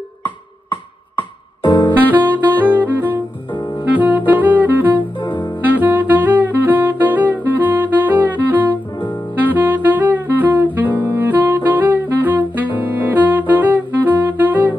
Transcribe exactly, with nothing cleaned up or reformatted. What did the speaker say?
(no speech)